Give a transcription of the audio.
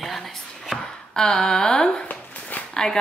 Honest. I